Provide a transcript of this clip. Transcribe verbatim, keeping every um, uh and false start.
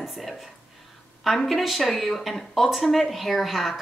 I'm gonna show you an ultimate hair hack.